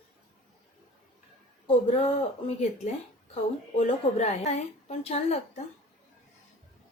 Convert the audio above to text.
खोबरं मी घेतलं आहे खाऊन, ओलं खोबरं आहे पण छान लागतं.